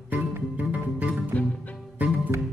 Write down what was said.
(no speech)